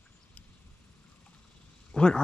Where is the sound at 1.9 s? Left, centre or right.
Left.